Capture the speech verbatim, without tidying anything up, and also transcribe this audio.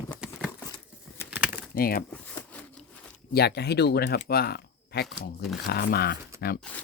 นี่ครับ อยากจะให้ดูนะครับว่าแพ็คของสินค้ามานะครับ